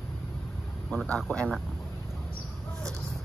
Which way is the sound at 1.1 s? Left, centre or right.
Centre.